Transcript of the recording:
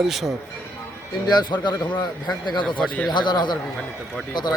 সব। ইন্ডিয়া সরকারের আমরা ভ্যাট গাঁজা চাষ করি হাজার হাজার বিঘা। কথা।